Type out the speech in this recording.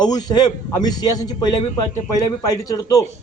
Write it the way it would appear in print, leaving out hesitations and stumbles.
भाऊसाहेब, आम्ही सिंहासनाची पहिल्या मी पायरी चढतो.